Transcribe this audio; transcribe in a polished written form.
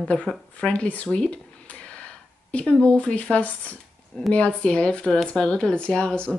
The Friendly Swede. Ich bin beruflich fast mehr als die Hälfte oder zwei Drittel des Jahres.